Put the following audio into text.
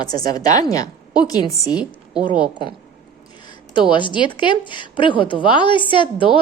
Це завдання у кінці уроку. Тож, дітки, приготувалися до